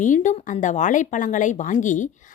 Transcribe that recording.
மீண்டும் அந்த வாழைப்பழங்களை வாங்கி.